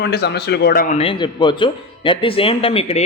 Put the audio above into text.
సమస్యలు కూడా ఉన్నాయని చెప్పుకోవచ్చు. At the same time ఇక్కడ.